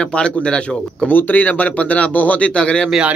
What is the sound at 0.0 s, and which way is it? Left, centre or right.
Speech, left.